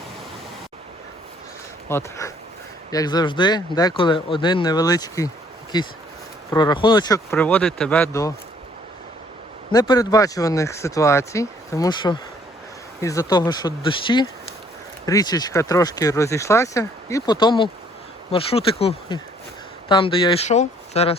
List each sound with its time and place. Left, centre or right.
1.9 s speech: centre
6.5 s speech: centre
9.7 s speech: centre